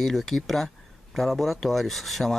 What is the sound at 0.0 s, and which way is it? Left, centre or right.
Speech, centre.